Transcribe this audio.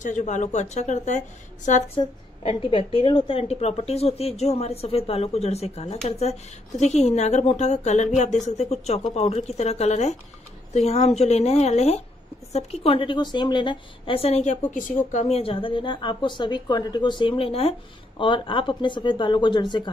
जो बालों को अच्छा करता है, साथ के साथ एंटीबैक्टीरियल होता है, एंटी प्रॉपर्टीज होती है, जो हमारे सफेद बालों को जड़ से काला करता है। तो देखिए नागरमोथा का कलर भी आप देख सकते हैं, कुछ चौको पाउडर की तरह कलर है। तो यहाँ हम जो लेने वाले हैं सबकी क्वांटिटी को सेम लेना है, ऐसा नहीं कि आपको किसी को कम या ज्यादा लेना है, आपको सभी क्वांटिटी को सेम लेना है और आप अपने सफेद बालों को जड़ से काला।